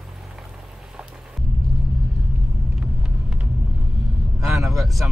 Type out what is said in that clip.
And I've got some